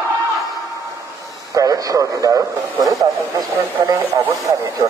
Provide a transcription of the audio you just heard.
Cadet অধিনায়ক করে তার নির্দিষ্ট স্থানে অবস্থানের জন্য।